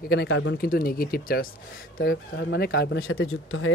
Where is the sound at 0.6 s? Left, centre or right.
Left.